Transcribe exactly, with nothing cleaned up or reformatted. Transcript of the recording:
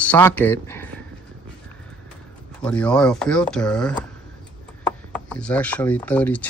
Socket for the oil filter is actually thirty-two.